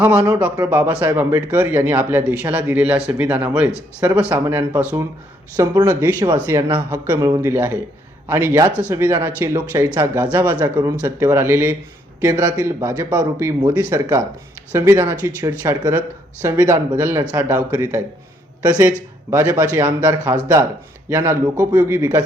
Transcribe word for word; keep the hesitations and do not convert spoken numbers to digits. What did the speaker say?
महामानव डॉक्टर बाबासाहेब आंबेडकर यांनी आपल्या देशाला दिलेल्या संविधानामुळेच सर्वसामान्यांपासून संपूर्ण देशवासियांना हक्क मिळवून दिले आहे आणि याच संविधानाचे लोकशाहीचा गाजावाजा करून सत्तेवर आलेले केंद्रातील भाजपारूपी मोदी सरकार संविधानाची छेडछाड करत संविधान बदलण्याचा डाव करीत आहेत. तसेच भाजपाचे आमदार, खासदार यांना लोकोपयोगी विकास.